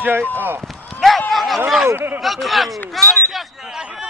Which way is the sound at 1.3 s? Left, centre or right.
Centre.